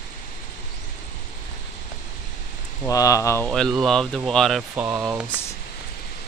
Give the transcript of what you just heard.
Wow, I love the waterfalls.